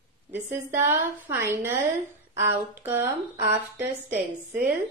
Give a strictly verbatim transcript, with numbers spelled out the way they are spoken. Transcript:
This is the final outcome after stencil.